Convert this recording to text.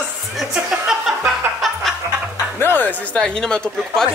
Não, você está rindo, mas eu tô preocupado.